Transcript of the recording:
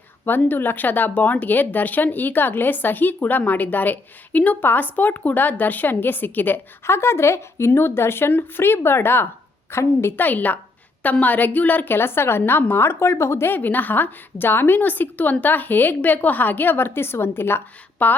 1 ಲಕ್ಷದ ಬಾಂಡ್ಗೆ ದರ್ಶನ್ ಈಗಾಗಲೇ ಸಹಿ ಕೂಡ ಮಾಡಿದ್ದಾರೆ. ಇನ್ನು ಪಾಸ್ಪೋರ್ಟ್ ಕೂಡ ದರ್ಶನ್ಗೆ ಸಿಕ್ಕಿದೆ. ಹಾಗಾದರೆ ಇನ್ನೂ ದರ್ಶನ್ ಫ್ರೀ ಬರ್ಡಾ? ಖಂಡಿತ ಇಲ್ಲ. ತಮ್ಮ ರೆಗ್ಯುಲರ್ ಕೆಲಸಗಳನ್ನು ಮಾಡ್ಕೊಳ್ಬಹುದೇ ವಿನಃ ಜಾಮೀನು ಸಿಕ್ತು ಅಂತ ಹೇಗೆ ಬೇಕೋ ಹಾಗೆ ವರ್ತಿಸುವಂತಿಲ್ಲ.